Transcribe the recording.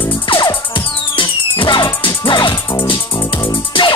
Rock, rock.